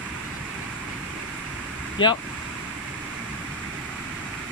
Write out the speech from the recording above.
Yep.